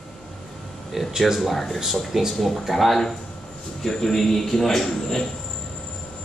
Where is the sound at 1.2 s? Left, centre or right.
Centre.